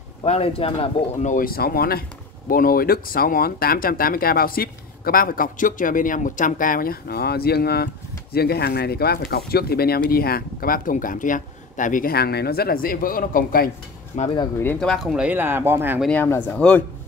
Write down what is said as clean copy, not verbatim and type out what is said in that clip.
Các bác lên cho em là bộ nồi 6 món này. Bộ nồi Đức 6 món 880k bao ship. Các bác phải cọc trước cho bên em 100k nhá. Đó, riêng cái hàng này thì các bác phải cọc trước thì bên em mới đi hàng. Các bác thông cảm cho em. Tại vì cái hàng này nó rất là dễ vỡ, nó cồng kềnh. Mà bây giờ gửi đến các bác không lấy là bom hàng bên em là dở hơi.